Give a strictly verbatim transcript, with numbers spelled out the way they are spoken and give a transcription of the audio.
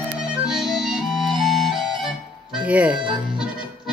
Yeah.